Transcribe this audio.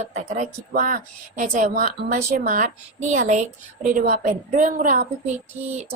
แต่ก็ได้คิดว่าในใจว่าไม่ใช่มาร์ทนี่อเล็กเรียกได้ว่าเป็นเรื่องราวพลิกๆที่